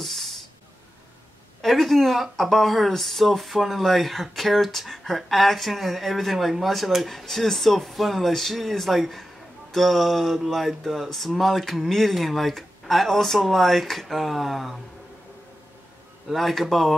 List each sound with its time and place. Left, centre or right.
0.0 s music: centre
1.6 s speech: centre
16.3 s speech: centre